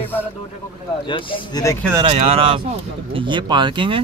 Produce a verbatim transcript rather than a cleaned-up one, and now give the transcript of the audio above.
Just ये देखें ज़रा यार आप, ये पार्किंग है।